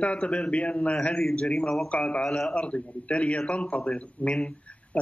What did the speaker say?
تعتبر بأن هذه الجريمة وقعت على أرضها، وبالتالي هي تنتظر من